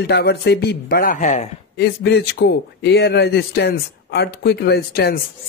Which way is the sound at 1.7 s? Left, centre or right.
Left.